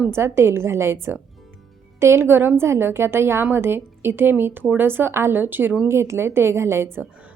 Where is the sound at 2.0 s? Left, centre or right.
Right.